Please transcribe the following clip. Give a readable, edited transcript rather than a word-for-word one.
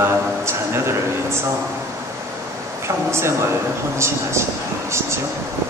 자녀들을 위해서 평생을 헌신하신 분이시죠.